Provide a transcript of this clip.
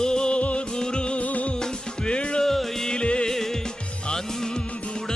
சோர்வுறும் வேளையிலே அன்புடன்.